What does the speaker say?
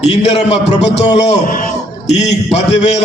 ఇందిరమ్మ ప్రభుత్వంలో ఈ 10,000.